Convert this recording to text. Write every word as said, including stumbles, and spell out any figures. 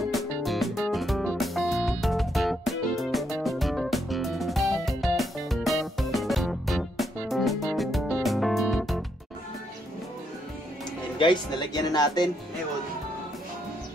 Ayan guys, nalagyan na natin. Ngayon,